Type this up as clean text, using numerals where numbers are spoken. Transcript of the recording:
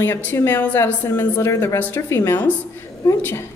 We have two males out of Cinnamon's litter, the rest are females. Aren't you?